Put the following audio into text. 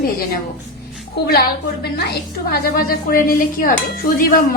ভেজে নেব। খুব লাল করবেন না, একটু ভাজা ভাজা করে নিলে কি হবে, সুজি বা